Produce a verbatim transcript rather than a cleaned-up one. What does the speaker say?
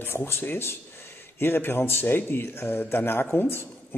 De vroegste is. Hier heb je Hans C. die uh, daarna komt.